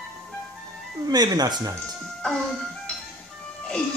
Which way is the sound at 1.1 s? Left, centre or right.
Right.